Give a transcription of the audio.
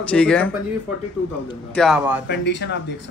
ठीक है। 56 GB 42,000 का। क्या बात है। कंडीशन आप देख सकते।